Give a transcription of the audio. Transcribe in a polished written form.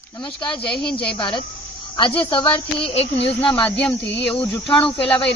નમસ્કાર, જય હિન્દ, જય ભારત. આજે સવારથી એક ન્યૂઝના માધ્યમથી એવું જૂઠાણું ફેલાવાઈ.